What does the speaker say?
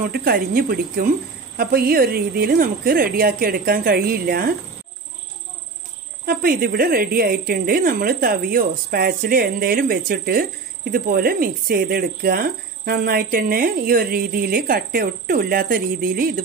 അങ്ങോട്ട് കരിഞ്ഞു പിടിക്കും. അപ്പോൾ ഈ ഒരു രീതിയിൽ നമുക്ക് റെഡിയാക്കി എടുക്കാൻ കഴിയില്ല. അപ്പോൾ ഇതിവിടെ റെഡി ആയിട്ടുണ്ട്. നമ്മൾ തവിയോ സ്പാച്ചിലോ എന്തേലും വെച്ചിട്ട് ഇതുപോലെ മിക്സ് ചെയ്തെടുക്കുക. നന്നായിട്ട് തന്നെ ഈ ഒരു രീതിയിൽ കട്ട ഒട്ടുമില്ലാത്ത രീതിയിൽ ഇത്.